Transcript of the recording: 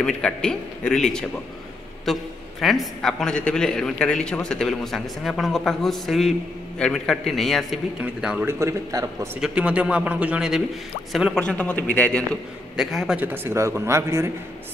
Admit କାର୍ଡ଼ଟି release ହେବ। ତ ଫ୍ରେଣ୍ଡସ୍, ଆପଣ ଯେତେବେଳେ admit card release ହେବ, ସେତେବେଳେ ମୁଁ ସାଙ୍ଗେ ସାଙ୍ଗେ ଆପଣଙ୍କ ପାଖକୁ ସେଇ ଆଡ଼ମିଟ୍ କାର୍ଡ଼ଟି ନେଇ ଆସିବି। କେମିତି ଡାଉନଲୋଡ଼ିଂ କରିବେ, ତା'ର ପ୍ରୋସିଜରଟି ମଧ୍ୟ ମୁଁ ଆପଣଙ୍କୁ ଜଣାଇଦେବି। ସେବେଳ ପର୍ଯ୍ୟନ୍ତ ମୋତେ ବିଦାୟ ଦିଅନ୍ତୁ। ଦେଖା ହେବା ଯଥାଶୀଘ୍ର ଏକ ନୂଆ ଭିଡ଼ିଓରେ।